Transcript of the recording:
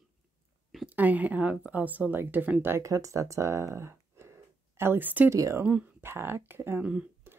I have also like different die cuts. That's a Ellie Studio pack.